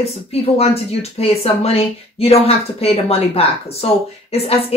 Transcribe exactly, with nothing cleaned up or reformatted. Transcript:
If people wanted you to pay some money, you don't have to pay the money back. So it's as